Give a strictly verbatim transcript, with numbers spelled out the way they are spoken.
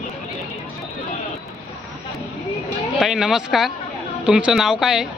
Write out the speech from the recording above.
ताई नमस्कार, तुमचं नाव काय आहे?